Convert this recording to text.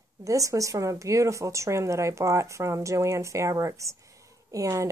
This was from a beautiful trim that I bought from Joann Fabrics, and